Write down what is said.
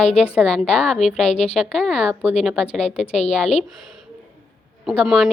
చేస్తుందంట. అవి ఫ్రై చేశాక పుదీనా పచ్చడి అయితే చెయ్యాలి. ఇంకా మార్నింగ్.